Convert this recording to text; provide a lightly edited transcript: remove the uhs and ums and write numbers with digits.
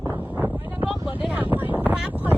หอยนางรมเบิดได้ค่ะ หอยฟาร์มข่อย